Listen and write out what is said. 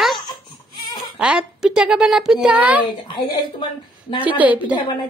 আর পিঠা খাবে না? পিঠা। তোমার পিঠা।